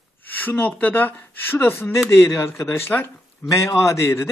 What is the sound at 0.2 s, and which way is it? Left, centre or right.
Speech, left.